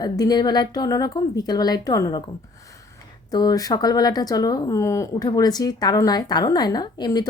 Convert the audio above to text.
দিনের বেলা একটু অন্যরকম, বিকেলবেলা একটু অন্যরকম। তো সকালবেলাটা চলো উঠে পড়েছি তাড়নায়, তাড়নায় না, এমনি।